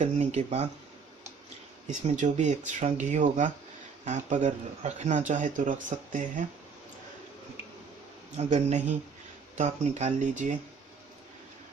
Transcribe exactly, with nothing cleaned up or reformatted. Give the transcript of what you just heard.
करने के बाद इसमें जो भी एक्स्ट्रा घी होगा आप अगर रखना चाहे तो रख सकते हैं, अगर नहीं तो आप निकाल लीजिए।